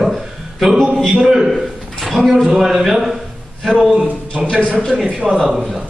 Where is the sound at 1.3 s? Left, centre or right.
Centre.